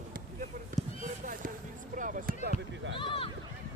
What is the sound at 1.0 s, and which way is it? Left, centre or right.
Basketball bounce, right.